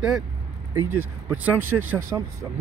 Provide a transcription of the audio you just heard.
That. And you just, but some shit, some.